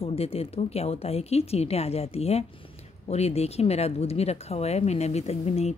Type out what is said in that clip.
छोड़ देते हैं तो क्या होता है कि चींटें आ जाती है। और ये देखिए मेरा दूध भी रखा हुआ है, मैंने अभी तक भी नहीं।